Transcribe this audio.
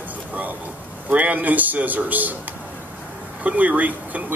That's the problem. Brand new scissors. Couldn't we